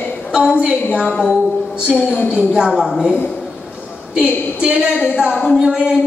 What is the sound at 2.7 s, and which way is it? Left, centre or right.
Speech, centre.